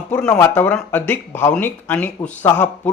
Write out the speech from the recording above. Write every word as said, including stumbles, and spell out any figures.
संपूर्ण वातावरण अधिक भावनिक आणि उत्साहपूर्ण.